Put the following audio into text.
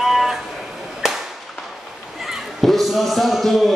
Plus na startu.